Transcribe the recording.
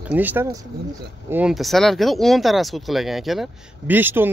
Nechta расход? 10 ta. 10 ta. Solarkada 10 ta расход qilagan akalar. 5 tonna.